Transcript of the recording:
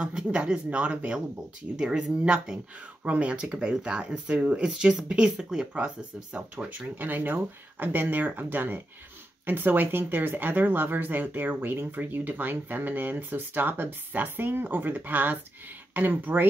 Something that is not available to you. There is nothing romantic about that. And so it's just basically a process of self-torturing. And I know I've been there, I've done it. And so I think there's other lovers out there waiting for you, Divine Feminine. So stop obsessing over the past and embrace.